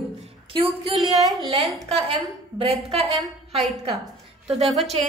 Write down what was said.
Cube क्यों लिया है? लेंथ का m, breadth का m, height का, तो therefore change.